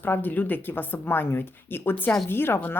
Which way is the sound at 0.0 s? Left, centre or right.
Left.